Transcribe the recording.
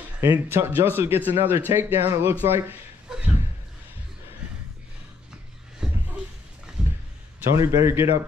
And Joseph gets another takedown, it looks like. Tony better get up